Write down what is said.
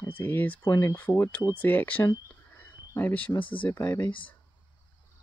As he is pointing forward towards the action. Maybe she misses her babies.